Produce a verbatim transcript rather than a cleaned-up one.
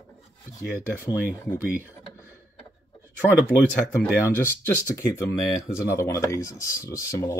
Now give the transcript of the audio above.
But yeah, definitely will be trying to blue tack them down just, just to keep them there. There's another one of these. It's sort of similar.